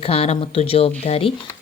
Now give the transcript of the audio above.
ಅಧಿಕಾರ ಮತ್ತು ಜವಾಬ್ದಾರಿ.